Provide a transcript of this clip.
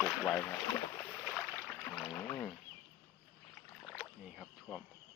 ลูกไว้ครับ นี่ครับท่วม